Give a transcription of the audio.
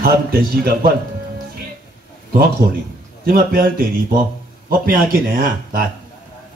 含电视仝款，大可能。这摆表演第二部，我拼紧的啊，来。